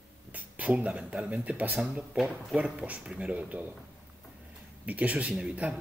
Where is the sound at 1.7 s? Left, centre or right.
Centre.